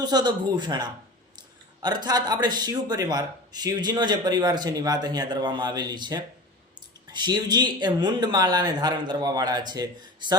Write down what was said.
સદભૂષણા, અર્થાત આપણે શિવ પરિવાર, શિવજીનો જે પરિવાર છે એની વાત અહીંયા કરવામાં આવેલી છે. શિવજી એ મુંડમાલાને ધારણ કરવાવાળા છે.